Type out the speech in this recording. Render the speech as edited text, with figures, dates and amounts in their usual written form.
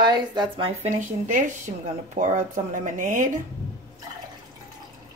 Guys, that's my finishing dish. I'm gonna pour out some lemonade.